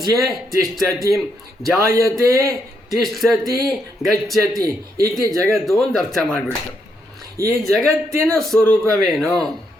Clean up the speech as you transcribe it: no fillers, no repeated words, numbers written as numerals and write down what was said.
ತಿಷ್ಠತಿ ಜಾಯತೆ ತಿಷ್ಠತಿ ಗಚ್ಚತಿ ಇತಿ ಜಗತ್ತು ಒಂದು ಅರ್ಥ ಮಾಡಿಬಿಟ್ರು. ಈ ಜಗತ್ತಿನ ಸ್ವರೂಪವೇನು?